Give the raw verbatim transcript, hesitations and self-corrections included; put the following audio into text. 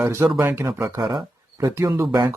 Reserve ಬ್ಯಾಂಕಿನ ಪ್ರಕಾರ ಪ್ರತಿಯೊಂದು ಬ್ಯಾಂಕ್.